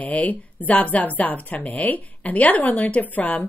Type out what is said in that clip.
Zav, Zav, Zav, Tameh, and the other one learned it from